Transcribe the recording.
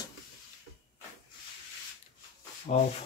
of.